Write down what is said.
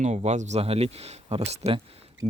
У вас взагалі росте.